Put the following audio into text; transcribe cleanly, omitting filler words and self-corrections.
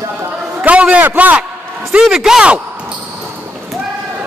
Go over there, Black. Steven, go!